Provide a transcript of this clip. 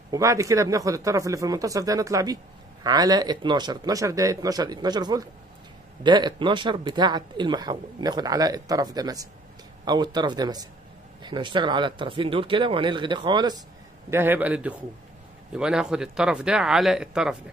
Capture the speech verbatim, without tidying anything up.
وبعد كده بناخد الطرف اللي في المنتصف ده نطلع بيه على اتناشر. اتناشر ده اتناشر اتناشر فولت، ده اتناشر بتاعة المحول. ناخد على الطرف ده مثلا أو الطرف ده مثلا. إحنا هنشتغل على الطرفين دول كده وهنلغي ده خالص، ده هيبقى للدخول. يبقى أنا هاخد الطرف ده على الطرف ده.